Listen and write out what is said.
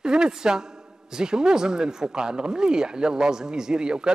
D netta. Zik lluẓen lfuqaha-nneɣ mliḥ, la laẓ, lmizirya وكذا.